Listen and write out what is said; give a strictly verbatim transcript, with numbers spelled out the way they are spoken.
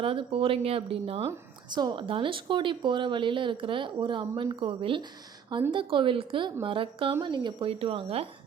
யாராவது போகிறீங்க அப்படின்னா, ஸோ தனுஷ்கோடி போகிற வழியில் இருக்கிற ஒரு அம்மன் கோவில், அந்த கோவிலுக்கு மறக்காமல் நீங்கள் போயிட்டு வாங்க.